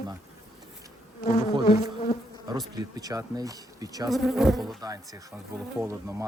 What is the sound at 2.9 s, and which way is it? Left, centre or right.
Speech, centre.